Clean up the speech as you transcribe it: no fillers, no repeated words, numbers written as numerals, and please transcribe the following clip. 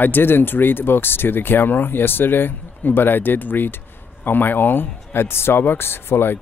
I didn't read books to the camera yesterday, but I did read on my own at Starbucks for like